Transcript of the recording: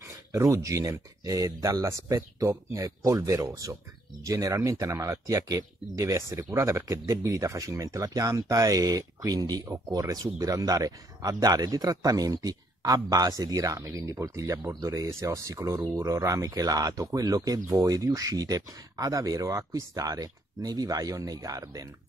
Ruggine dall'aspetto polveroso. Generalmente è una malattia che deve essere curata perché debilita facilmente la pianta e quindi occorre subito andare a dare dei trattamenti a base di rame, quindi poltiglia bordolese, ossicloruro, rame chelato, quello che voi riuscite ad avere o acquistare nei vivai o nei garden.